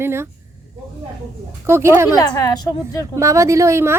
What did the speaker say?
না কোকিলা মাছ। হ্যাঁ, সমুদ্রের বাবা দিল এই মাছ।